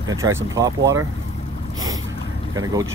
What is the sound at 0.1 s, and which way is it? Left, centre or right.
Speech, centre.